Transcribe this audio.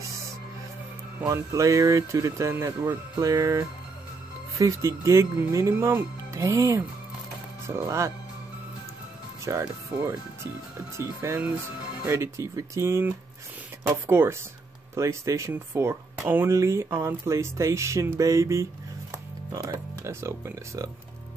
One player, 2 to 10 network player, 50 gig minimum. Damn, that's a lot. Uncharted 4, the T fans, rated T for teen. Of course, PlayStation 4. Only on PlayStation, baby. Alright, let's open this up.